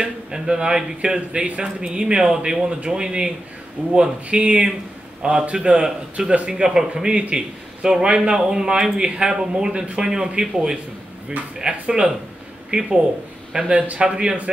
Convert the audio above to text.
And then because they sent me email, they want to joining Uwon Kim to the Singapore community. So right now online we have more than 21 people. It's excellent people. And then Chadrian.